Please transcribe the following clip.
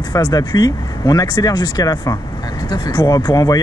Phase d'appui, on accélère jusqu'à la fin. Ah, tout à fait. Pour envoyer.